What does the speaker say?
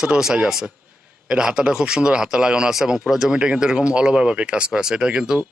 ছোট সাইজ আছে। এটা হাতাটা খুব সুন্দর হাতা লাগানো আছে এবং পুরো জমিটা কিন্তু এরকম অল ওভার ভাবে কাজ করা আছে। এটা কিন্তু।